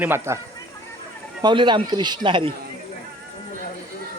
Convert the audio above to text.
Mata Mauli, Ramakrishna Hari.